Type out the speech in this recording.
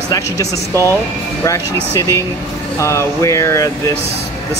It's actually just a stall. We're actually sitting where the